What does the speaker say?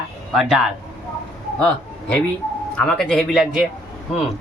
আর ডাল। ও হেভি, আমার কাছে হেভি লাগছে।